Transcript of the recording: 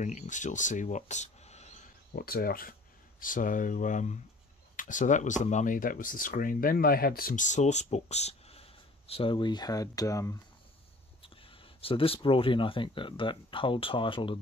And you can still see what's out. So that was the Mummy, that was the screen. Then they had some Sourcebooks. So we had so this brought in, I think, that whole title of